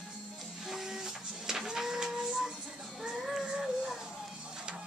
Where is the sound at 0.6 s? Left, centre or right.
Centre.